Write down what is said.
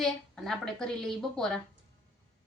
અને આપણે કરી લઈએ બપોરા.